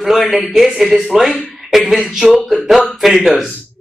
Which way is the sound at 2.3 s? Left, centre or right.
Centre.